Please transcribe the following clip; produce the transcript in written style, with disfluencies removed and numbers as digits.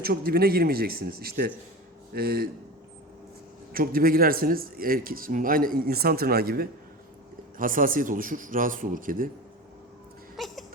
Çok dibine girmeyeceksiniz. İşte çok dibe girerseniz şimdi aynı insan tırnağı gibi hassasiyet oluşur, rahatsız olur kedi.